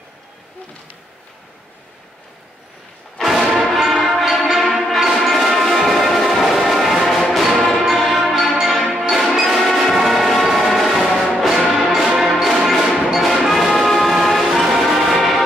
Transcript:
(no speech)